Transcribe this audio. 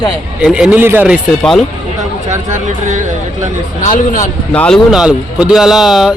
ఎన్ని లీటర్లు ఇస్తుంది పాలు? 4 4 లీటర్ ఎట్లా? 4 4. 4 4. పొద్దుగాల.